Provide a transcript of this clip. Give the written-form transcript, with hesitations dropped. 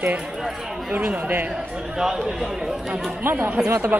て売るので、まだ始まったばっ